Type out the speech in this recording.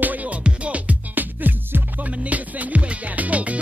Or a quote. This is shit from a nigga saying you ain't got hope.